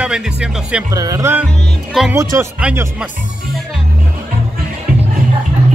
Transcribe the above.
Bendiciendo siempre, ¿verdad? Con muchos años más.